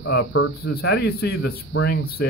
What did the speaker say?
purchases. How do you see the spring sales?